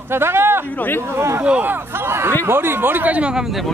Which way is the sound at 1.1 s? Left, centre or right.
Right.